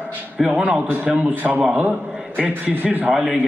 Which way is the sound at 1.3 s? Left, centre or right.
Right.